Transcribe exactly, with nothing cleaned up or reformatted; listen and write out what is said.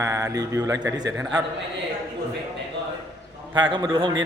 รีวิวหลังจากที่เสร็จให้นะอ้าว พาเข้ามาดูห้องนี้